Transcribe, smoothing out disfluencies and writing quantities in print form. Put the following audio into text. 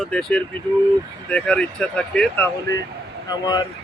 দেশের ভিডিও দেখার ইচ্ছা থাকে তাহলে আমার।